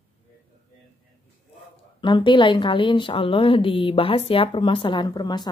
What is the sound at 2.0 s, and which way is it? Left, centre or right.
A woman's voice, centre.